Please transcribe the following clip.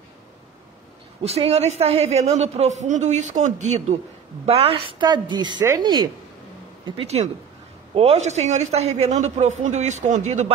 O Senhor está revelando o profundo e escondido. Basta discernir. Repetindo. Hoje o Senhor está revelando o profundo e o escondido.